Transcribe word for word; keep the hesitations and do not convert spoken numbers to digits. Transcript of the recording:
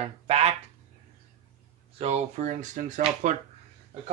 Fat. So, for instance, I'll put a